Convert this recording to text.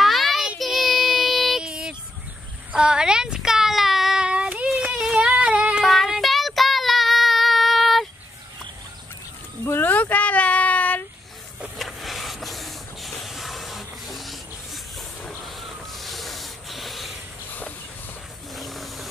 Hi kids. Orange color, purple color, blue color.